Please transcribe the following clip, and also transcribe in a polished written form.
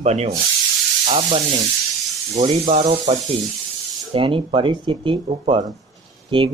બન્યો. આ બંને ગોળીબારો પછી તેની પરિસ્થિતિ ઉપર કેવી.